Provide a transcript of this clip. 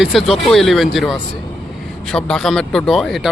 নিচে যত 11-0 আছে সব ঢাকা মেট্রো ড। এটা।